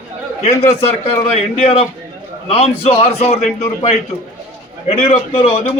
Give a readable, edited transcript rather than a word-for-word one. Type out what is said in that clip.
ಕೇಂದ್ರ ಸರ್ಕಾರದ NDRF norms 6,800 ರೂಪಾಯಿ ಇತ್ತು. ಯಡಿಯೂರಪ್ಪನವರು 13.